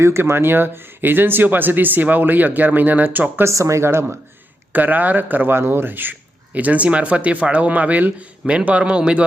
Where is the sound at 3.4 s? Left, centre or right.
Right.